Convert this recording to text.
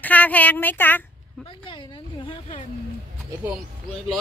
คาแพงไหมจ๊ะ ต้นใหญ่นั้นอยู่5,000 ไอ้พวก